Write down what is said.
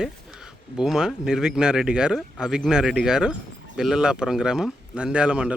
భూమా నిర్విఘ్నారెడ్డి గారు, అవిఘ్నారెడ్డి గారు, బిల్లలాపురం గ్రామం, నంద్యాల మండలం.